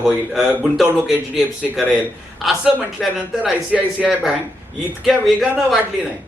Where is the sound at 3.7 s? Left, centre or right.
Centre.